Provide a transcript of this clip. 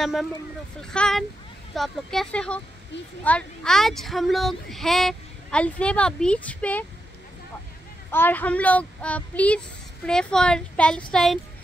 मैं खान। तो आप लोग कैसे हो? और आज हम लोग हैं अल ज़ेबा बीच पे और हम लोग please pray for Palestine.